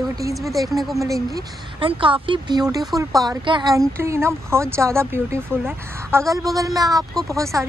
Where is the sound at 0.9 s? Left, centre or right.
Centre.